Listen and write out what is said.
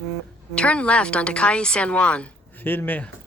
Turn left onto Calle San Juan. Фільми.